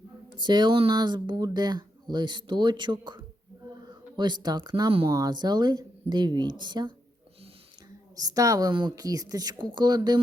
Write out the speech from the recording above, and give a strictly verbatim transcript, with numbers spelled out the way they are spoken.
Це у нас буде листочок. Ось так намазали, дивіться. Ставимо кісточку, кладемо.